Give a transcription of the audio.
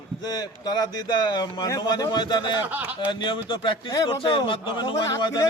যে তারা নোমানী ময়দানে নিয়মিত প্র্যাকটিস করছে, এর মাধ্যমে নোমানী ময়দানে।